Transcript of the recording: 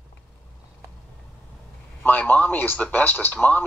My mommy is the bestest mommy.